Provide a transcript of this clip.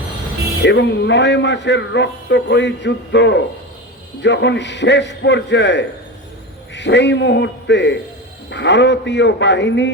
এবং 9 মাসের রক্তক্ষয়ী যুদ্ধ যখন শেষ পর্যায়ে, সেই মুহূর্তে ভারতীয় বাহিনী।